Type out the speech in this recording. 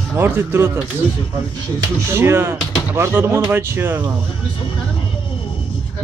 Morto e trutas. Xian. Agora todo mundo vai de Xian agora.